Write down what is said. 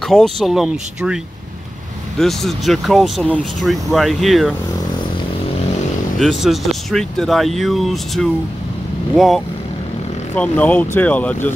Jakosalem Street. This is Jakosalem Street right here. This is the street that I use to walk from the hotel. I just